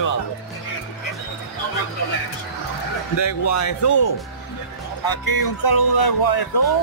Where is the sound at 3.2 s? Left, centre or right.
Left.